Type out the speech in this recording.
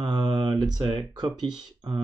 Let's say copy.